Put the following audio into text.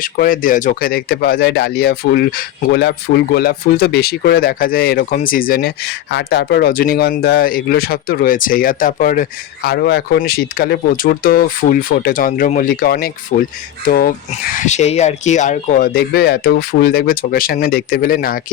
করে চোখে দেখতে পাওয়া যায় ডালিয়া ফুল, গোলাপ ফুল। গোলাপ ফুল তো বেশি করে দেখা যায় এরকম সিজনে। আর তারপর রজনীগন্ধা, এগুলো সব তো রয়েছেই। আর তারপর আরও এখন শীতকালে প্রচুর তো ফুল ফোটে, চন্দ্রমল্লিকা, অনেক ফুল। তো সেই আর কি। আর দেখবে এত ফুল দেখবে চোখের সামনে দেখতে পেলে না।